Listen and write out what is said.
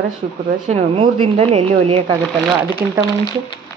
ಶುಕ್ರವಾರ, ಶನಿವಾರ 3 ದಿನದಲ್ಲಿ ಎಲ್ಲಿ ಹೊಲಿಯೋಕ್ಕಾಗುತ್ತಲ್ವ? ಅದಕ್ಕಿಂತ ಮುಂಚೆ.